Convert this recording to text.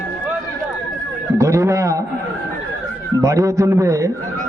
গরিমা বাড়িয়ে তুলবে।